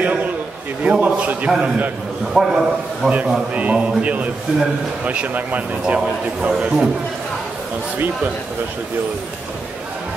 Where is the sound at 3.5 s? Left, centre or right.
Right.